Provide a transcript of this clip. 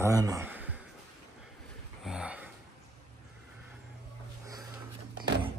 Ano.